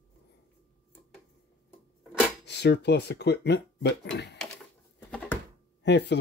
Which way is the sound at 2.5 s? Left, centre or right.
Left.